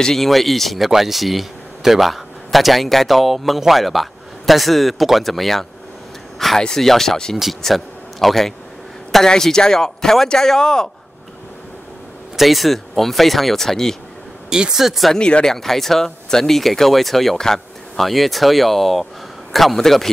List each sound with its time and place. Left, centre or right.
0.0 s a man's voice: centre
12.4 s speech: centre
14.5 s speech: centre
15.1 s speech: centre
15.5 s speech: centre